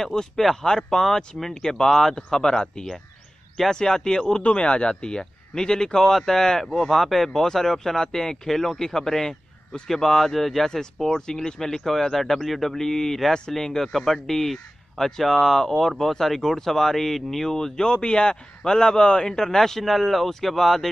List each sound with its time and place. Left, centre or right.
0.0 s speech: centre
4.4 s speech: left; by 20.9 s centre